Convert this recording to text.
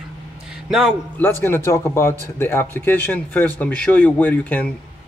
Now let's gonna talk about the application. First, let me show you where you can